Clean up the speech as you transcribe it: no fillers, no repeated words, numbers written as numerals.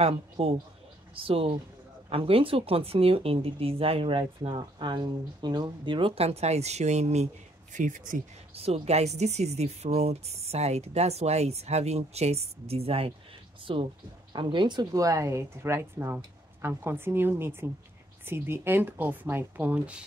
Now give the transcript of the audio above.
Armhole. So I'm going to continue in the design right now, and you know the row counter is showing me 50. So guys, this is the front side, that's why it's having chest design. So I'm going to go ahead right now and continue knitting till the end of my punch.